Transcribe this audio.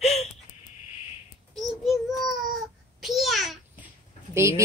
Baby.